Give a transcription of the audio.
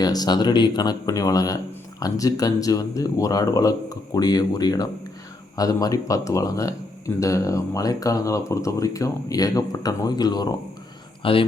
சதுரடியை கணக்கு பண்ணி வளங்க. 5க்கு 5 வந்து ஒரு ஆடு வளர்க்கக்கூடிய ஒரு இடம். அது மாதிரி பார்த்து வளங்க. இந்த மழைக்காலங்களை பொறுத்த வரைக்கும் ஏகப்பட்ட நோய்கள் வரும். அதே.